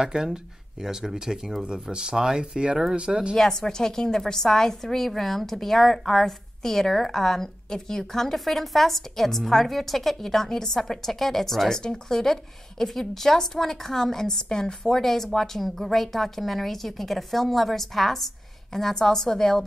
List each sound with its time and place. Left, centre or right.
0.0 s speech: centre
1.6 s speech: right
3.3 s a woman's voice: centre